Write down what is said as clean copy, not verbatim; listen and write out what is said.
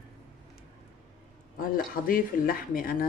وهلا حضيف اللحمة أنا.